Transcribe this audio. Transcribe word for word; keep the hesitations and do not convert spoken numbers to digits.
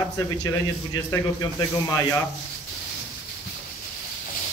Matce wycielenie dwudziestego piątego maja.